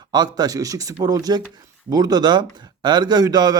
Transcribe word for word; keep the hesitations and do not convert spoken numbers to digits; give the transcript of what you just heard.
Aktaş Işık Spor olacak. Burada da Erga Hüdaver.